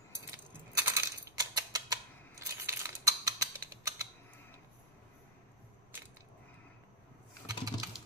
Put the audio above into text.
(no speech)